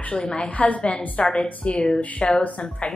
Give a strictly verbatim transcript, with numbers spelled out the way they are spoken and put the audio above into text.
Actually, my husband started to show some pregnancy.